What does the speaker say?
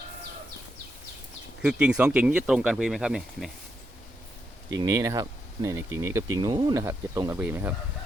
คือกิ่งสองกิ่งนี้จะตรงกันพอดีไหมครับนี่ กิ่งนี้นะครับนี่กิ่งนี้กับกิ่งนู้นนะครับ จะตรงกันพอดีไหมครับ